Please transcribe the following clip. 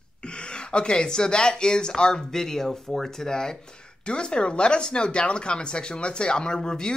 Okay, so that is our video for today. Do us a favor, let us know down in the comment section. Let's say I'm going to review